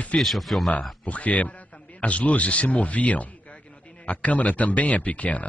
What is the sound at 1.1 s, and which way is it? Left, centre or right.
A man's voice, left.